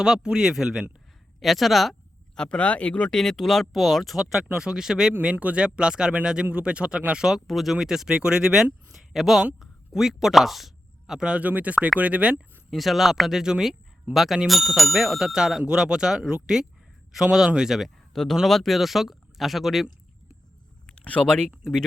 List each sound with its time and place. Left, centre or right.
0.0 s speech: centre
2.3 s speech: centre
5.2 s speech: centre
12.7 s speech: centre
20.8 s speech: centre